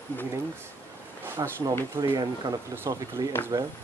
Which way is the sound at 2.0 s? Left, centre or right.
Right.